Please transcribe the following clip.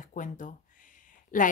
Descuento. La